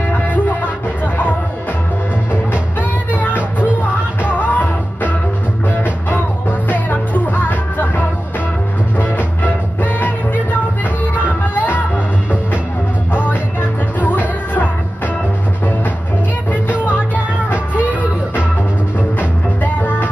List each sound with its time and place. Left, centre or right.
1.0 s music: left
2.3 s music: left
6.7 s music: left
13.9 s music: left
16.8 s music: left
19.1 s music: left